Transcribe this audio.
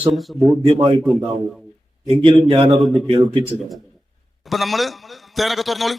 ബോധ്യമായിട്ടുണ്ടാവും. എങ്കിലും ഞാനതൊന്ന് കേൾപ്പിച്ചു തരാം. അപ്പൊ നമ്മള് തേനൊക്കെ തുറന്നോളി.